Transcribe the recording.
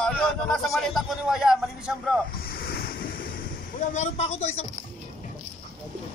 Yun, yung nasa maleta ko ni Waya, malinis yan, bro. Kuya, meron pa ako to isang.